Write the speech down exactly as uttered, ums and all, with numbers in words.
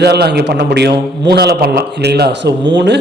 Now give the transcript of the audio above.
எதால் இங்கே பண்ண முடியும்? மூணால் பண்ணலாம் இல்லைங்களா? ஸோ மூணு.